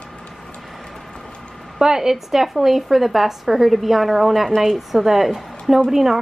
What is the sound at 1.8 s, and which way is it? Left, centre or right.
A woman's voice, right.